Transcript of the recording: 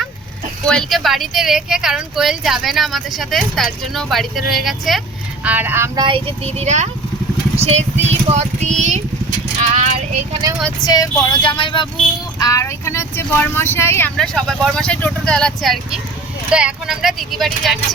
কোয়েলকে বাড়িতে রেখে, কারণ কোয়েল যাবে না আমাদের সাথে, তার জন্য বাড়িতে রয়ে গেছে। আর আমরা এই যে দিদিরা, শেষদি, বদ্দি, আর এইখানে হচ্ছে বড় জামাইবাবু, আর ওইখানে হচ্ছে বরমশাই। আমরা সবাই, বরমশাই টোটো চালাচ্ছে আর কি। তো এখন আমরা দিদি বাড়ি যাচ্ছি।